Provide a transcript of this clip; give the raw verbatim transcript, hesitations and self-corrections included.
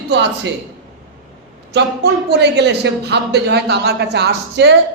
আছে, চপ্পল পরে গেলে সে ভাববে যে হয়তো আমার কাছে আসছে।